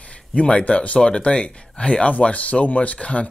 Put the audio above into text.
You might start to think, hey, I've watched so much content.